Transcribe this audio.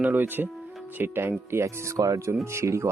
রয়েছে, সেই ট্যাঙ্কটি অ্যাক্সেস করার জন্য সিঁড়ি।